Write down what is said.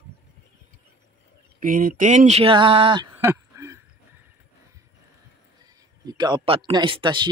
Penitensya. Ikaapat nga istasyon.